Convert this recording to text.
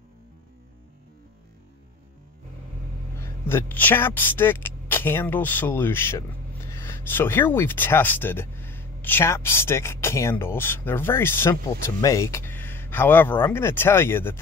The Chapstick Candle Solution. So here we've tested chapstick candles. They're very simple to make. However, I'm going to tell you that